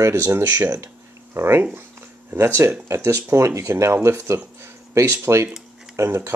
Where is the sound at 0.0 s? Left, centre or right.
Right.